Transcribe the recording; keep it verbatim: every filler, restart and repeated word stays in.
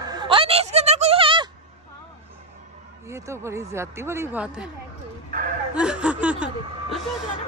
ओए नहीं, इसके अंदर कोई है। ये तो बड़ी ज्यादती वाली बात है।